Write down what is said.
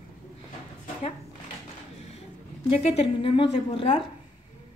Ya que terminamos de borrar,